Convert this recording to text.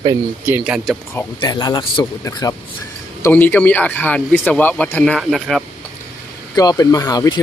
เป็นเกณฑ์การจบของแต่ละหลักสูตรนะครับ ตรงนี้ก็มีอาคารวิศววัฒนะนะครับ ก็เป็นมหาวิทยา